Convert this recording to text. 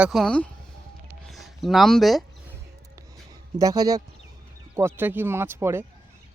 এখন নামবে, দেখা যাক কতটা কি মাছ পড়ে।